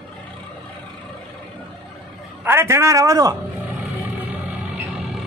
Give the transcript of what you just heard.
અરે જણા રવા દો.